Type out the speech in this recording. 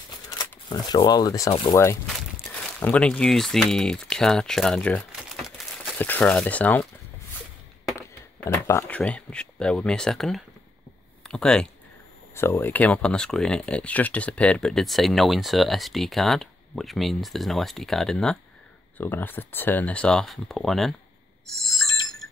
I'm going to throw all of this out the way. I'm going to use the car charger to try this out, and a battery. Just bear with me a second. Okay, so it came up on the screen. It's just disappeared, but it did say no insert SD card, which means there's no SD card in there. So we're going to have to turn this off and put one in.